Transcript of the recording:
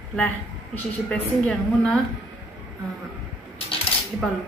La, ishi ishi pesü ke ghenguno, hipa lo.